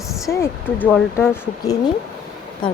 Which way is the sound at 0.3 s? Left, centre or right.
Centre.